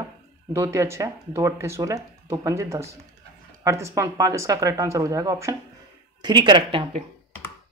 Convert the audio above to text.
2 3 6, 2 8 16, 2 5 10, 38.5 इसका correct answer हो जाएगा। ऑप्शन 3 करेक्ट है यहाँ पे।